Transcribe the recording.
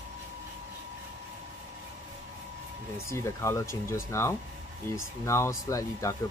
You can see the color changes now. It's now slightly darker